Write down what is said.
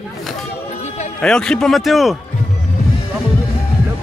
Allez, on crie pour Mathéo.